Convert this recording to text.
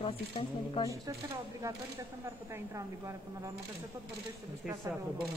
Asistenți medicali. Și testele obligatorii de când ar putea intra în vigoare până la urmă? Că se tot vorbește despre asta de o lună.